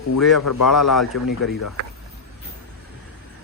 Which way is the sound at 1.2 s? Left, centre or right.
Left.